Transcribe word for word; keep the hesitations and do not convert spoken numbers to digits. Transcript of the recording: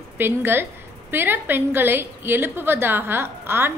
பெண்கள் பிற பெண்களை எழுப்புவதாக ஆண்.